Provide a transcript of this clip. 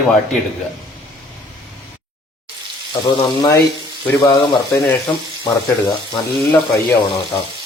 വാട്ടിയെടുക്കുക. അപ്പോൾ നന്നായി ഒരു ഭാഗം വറുത്തതിന് ശേഷം മറിച്ചിടുക. നല്ല ഫ്രൈ ആവണം കേട്ടോ.